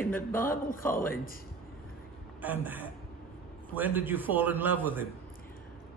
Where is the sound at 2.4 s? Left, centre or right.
Centre.